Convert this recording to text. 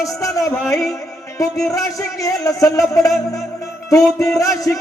असताना भाई तू दिराशी केलंस लपड, तू दिराशी.